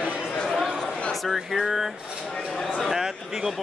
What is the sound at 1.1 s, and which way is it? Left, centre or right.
Speech, centre.